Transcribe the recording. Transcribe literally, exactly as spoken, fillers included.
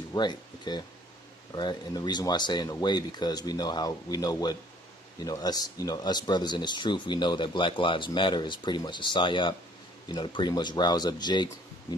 Right, okay, all right. And the reason why I say in a way, because we know how, we know what, you know, us, you know, us brothers in this truth, we know that Black Lives Matter is pretty much a psyop, you know, to pretty much rouse up Jake, you